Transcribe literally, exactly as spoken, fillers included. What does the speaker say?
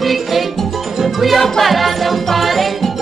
Fiquei, não fui ao Pará, não parei.